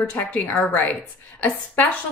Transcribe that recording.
Protecting our rights, especially.